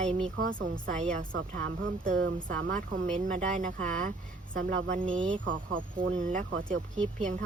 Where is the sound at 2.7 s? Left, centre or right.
Right.